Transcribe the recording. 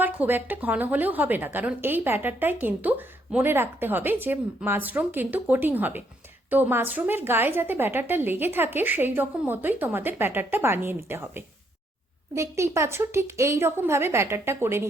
আর খুব একটা ঘন হলেও হবে না, কারণ এই ব্যাটারটাই কিন্তু মনে রাখতে হবে যে মাশরুম কিন্তু কোটিং হবে। তো মাশরুমের গায়ে যাতে ব্যাটারটা লেগে থাকে সেই রকম মতোই তোমাদের ব্যাটারটা বানিয়ে নিতে হবে। দেখতেই পাচ্ছ ঠিক এই রকমভাবে ব্যাটারটা করে নিতে।